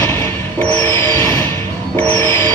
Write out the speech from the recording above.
(no speech)